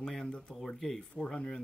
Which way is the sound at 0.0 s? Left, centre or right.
Centre.